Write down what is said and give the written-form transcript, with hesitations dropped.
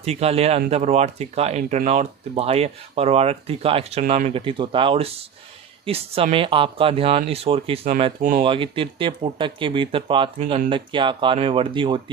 Theca layer अंतःप्रवारक theca interna और बाह्य प्रवारक theca externa में गठित होता है। और इस समय आपका ध्यान इस ओर खींचना महत्वपूर्ण होगा कि तृतीय पुटक के भीतर प्राथमिक अंडक के आकार में वृद्धि होती।